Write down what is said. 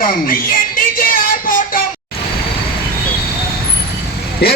INTJ ஆர்ப்பாட்டம்.